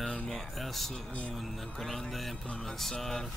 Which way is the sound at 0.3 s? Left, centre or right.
Centre.